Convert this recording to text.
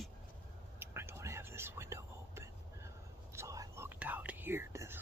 I don't have this window open, so I looked out here. This